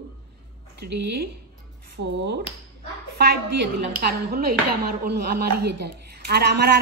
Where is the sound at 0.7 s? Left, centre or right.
Right.